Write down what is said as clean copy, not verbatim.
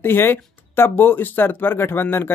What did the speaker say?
है तब वो इस शर्त पर गठबंधन।